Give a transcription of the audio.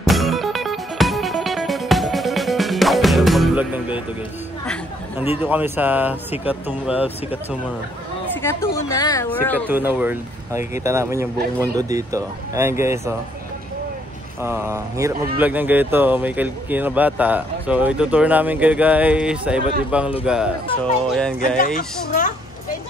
Hirap mag-vlog ng ganito, guys. Nandito kami sa Sikatuna Sikatuna World. Sikatuna World. Makikita namin yung buong mundo dito. Ayan guys, oh. Hirap mag-vlog ng ganito. May kinabata. So itutour namin kayo guys sa iba't ibang lugar. So ayan guys.